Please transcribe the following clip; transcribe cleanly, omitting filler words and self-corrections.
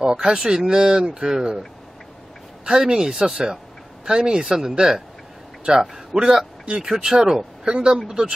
갈 수 있는 그 타이밍이 있었어요. 타이밍이 있었는데, 자, 우리가 이 교차로 횡단보도.